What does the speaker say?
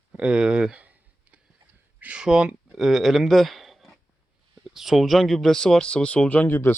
Şu an elimde solucan gübresi var. Sıvı solucan gübresi.